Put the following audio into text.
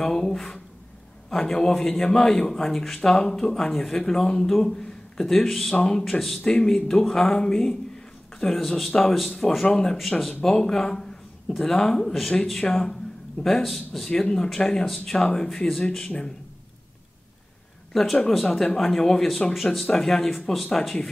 Aniołowie nie mają ani kształtu, ani wyglądu, gdyż są czystymi duchami, które zostały stworzone przez Boga dla życia bez zjednoczenia z ciałem fizycznym. Dlaczego zatem aniołowie są przedstawiani w postaci